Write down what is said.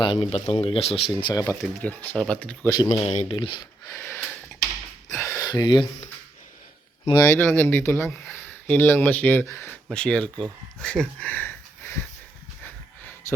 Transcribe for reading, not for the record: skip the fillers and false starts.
Marami pa itong gagastusin sa kapatid ko. Sa kapatid ko kasi, mga idol. So, yun. Mga idol, hanggang dito lang. Yun lang ma-share ko. So,